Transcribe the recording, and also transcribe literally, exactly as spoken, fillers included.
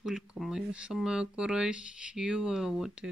Только моя самая красивая вот.